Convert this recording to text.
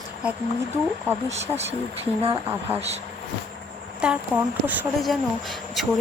এক মৃদু অবিশ্বাসী ঘৃণার আভাস। তার কণ্ঠস্বরে যেন ঝরে।